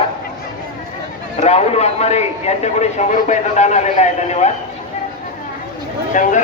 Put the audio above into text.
राहुल वाघमारे यांच्याकडे 100 रुपयाचं दान आलेलं आहे, धन्यवाद. शंकर.